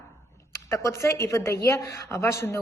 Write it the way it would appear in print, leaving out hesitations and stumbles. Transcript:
Так оце і видає вашу.